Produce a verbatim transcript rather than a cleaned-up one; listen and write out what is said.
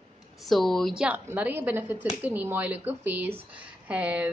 So yeah, நிறைய benefits இருக்குது neem ஆயிலுக்கு. Face, hair.